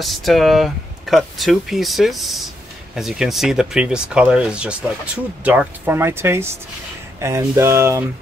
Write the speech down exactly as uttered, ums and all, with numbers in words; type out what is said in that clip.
Just uh, cut two pieces. As you can see, the previous color is just like too dark for my taste, and um,